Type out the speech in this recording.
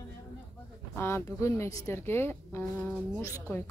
Бүгүн мен сиздерге мужской.